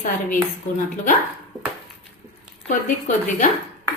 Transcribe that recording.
వేసుకున్నట్లుగా కొద్ది కొద్దిగా.